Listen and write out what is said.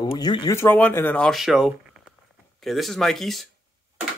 You throw one, and then I'll show. Okay, this is Mikey's.